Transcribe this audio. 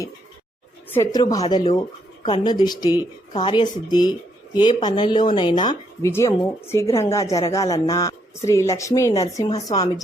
శత్రుబాధలు, కన్నుదిష్టి, కార్యసిద్ధి, ఏ పనిలోనైనా విజయము శీఘ్రంగా జరగాలన్నా శ్రీ లక్ష్మీ నరసింహస్వామి.